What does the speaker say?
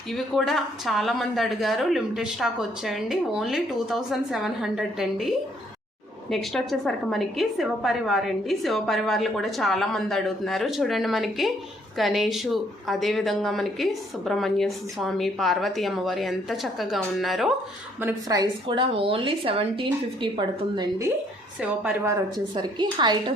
ఇవి కూడా చాలామంది అడిగారు, లిమిటెడ్ స్టాక్ వచ్చాయండి. ఓన్లీ 2700 అండి. నెక్స్ట్ వచ్చేసరికి మనకి శివపరివార్ అండి. శివపరివార్లు కూడా చాలా మంది అడుగుతున్నారు. చూడండి, మనకి గణేషు, అదేవిధంగా మనకి సుబ్రహ్మణ్య స్వామి, పార్వతీ అమ్మవారు ఎంత చక్కగా ఉన్నారో. మనకి ప్రైస్ కూడా ఓన్లీ 1750 పడుతుందండి. శివపరివార్ వచ్చేసరికి హైట్.